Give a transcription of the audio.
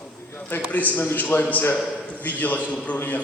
Так, в принципі, ми відчуваємо це в відділах і управліннях.